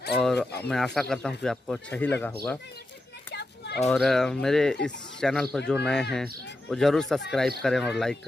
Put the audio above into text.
और मैं आशा करता हूँ कि आपको अच्छा ही लगा होगा। और मेरे इस चैनल पर जो नए हैं वो ज़रूर सब्सक्राइब करें और लाइक करें।